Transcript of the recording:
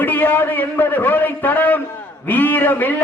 முடியாது என்பது கோழைத்தனம். வீரம்.